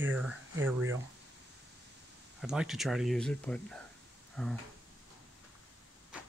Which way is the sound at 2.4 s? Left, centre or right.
Centre.